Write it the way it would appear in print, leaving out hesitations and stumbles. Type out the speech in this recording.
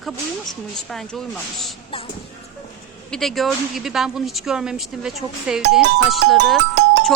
Uyumuş mu hiç? Bence uyumamış. Bir de gördüğünüz gibi ben bunu hiç görmemiştim ve çok sevdim. Saçları çok.